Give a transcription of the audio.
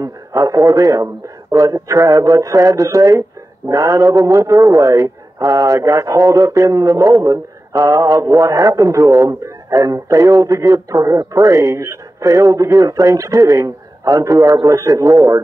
For them. But sad to say, 9 of them went their way, got caught up in the moment of what happened to them, and failed to give praise, failed to give thanksgiving unto our blessed Lord.